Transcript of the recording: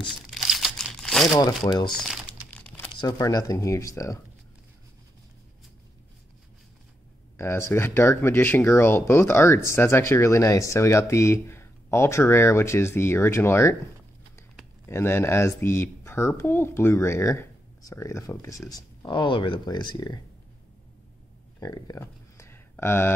And a lot of foils. So far, nothing huge, though. So we got Dark Magician Girl, both arts. That's actually really nice. So we got the ultra rare, which is the original art. And then as the purple blue rare, sorry, the focus is all over the place here. There we go.